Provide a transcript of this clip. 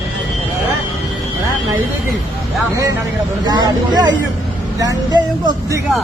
രണ്ടേയും കൊത്തിക്ക.